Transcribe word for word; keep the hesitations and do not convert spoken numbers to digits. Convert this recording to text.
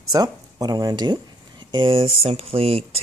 So what I'm gonna do is simply